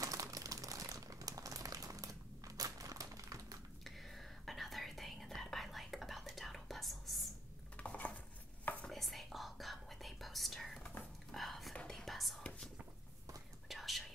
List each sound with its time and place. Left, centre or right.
0.0 s crumpling: right
3.8 s whispering: centre
7.7 s dishes: left
8.9 s whispering: centre
13.7 s whispering: centre